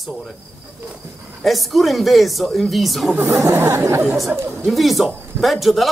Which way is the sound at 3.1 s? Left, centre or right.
Right.